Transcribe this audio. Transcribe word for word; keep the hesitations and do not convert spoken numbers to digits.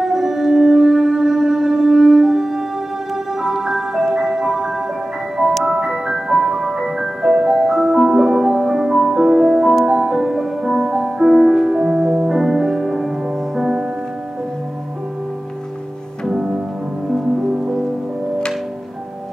(no speech)